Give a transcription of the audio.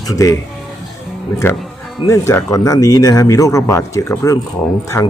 Today นะครับเนื่องจากก่อนหน้านี้นะฮะมีโรคระบาดเกี่ยวกับเรื่องของทาง